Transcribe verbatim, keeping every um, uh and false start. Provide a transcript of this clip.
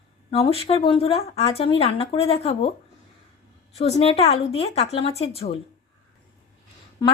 নমস্কার বন্ধুরা, আজ আমি রান্না করে দেখাবো সজনে ডাঁটা আলু দিয়ে কাতলা মাছের ঝোল।